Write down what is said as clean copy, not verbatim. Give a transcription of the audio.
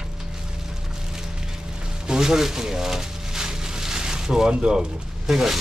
그 울타리콩이야. 저 완두하고 세 가지.